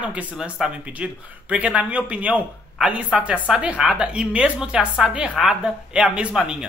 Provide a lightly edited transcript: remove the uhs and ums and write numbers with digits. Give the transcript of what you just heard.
Que esse lance estava impedido? Porque, na minha opinião, a linha está traçada errada e mesmo traçada errada é a mesma linha.